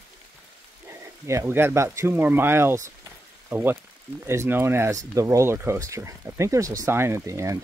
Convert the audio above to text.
Yeah, we got about 2 more miles of what is known as the roller coaster. I think there's a sign at the end.